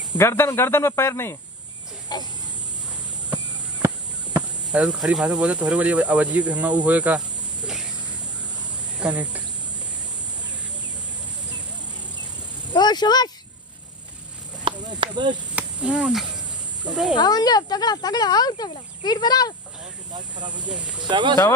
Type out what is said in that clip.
गर्दन, गर्दन में, पैर नहीं। अरे तू खड़ी भाषा बोले, तोहरे वाली आवाज ये हम उ होए का कनेक्ट। ओ शाबाश। शाबाश, शाबाश। आओ तगड़ा, तगड़ा, और तगड़ा। स्पीड बढ़ाओ। शाबाश।